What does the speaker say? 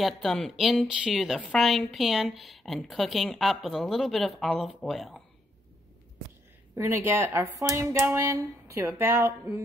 Get them into the frying pan and cooking up with a little bit of olive oil. We're going to get our flame going to about